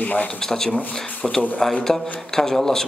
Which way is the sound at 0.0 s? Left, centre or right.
Left.